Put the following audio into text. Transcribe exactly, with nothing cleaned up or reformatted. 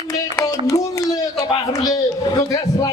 नुनले तपाईहरूले यो देशलाई।